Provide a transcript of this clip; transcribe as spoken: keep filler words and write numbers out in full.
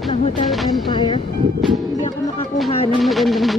Ng Hotel Empire. Hindi ako makakuha ng magandang.